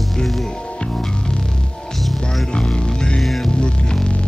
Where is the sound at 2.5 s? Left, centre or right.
Left.